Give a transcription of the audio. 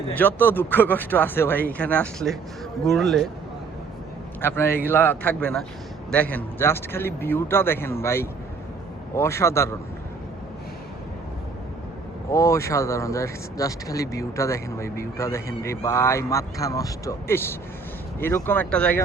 যত দুঃখ কষ্ট আছে ভাই, এখানে আসলে ঘুরলে আপনার এগুলা থাকবে না। দেখেন জাস্ট খালি ভিউটা দেখেন ভাই, অসাধারণ অসাধারণ। জাস্ট খালি ভিউটা দেখেন ভাই, ভিউটা দেখেন রে ভাই, মাথা নষ্ট। ইস, এরকম একটা জায়গা।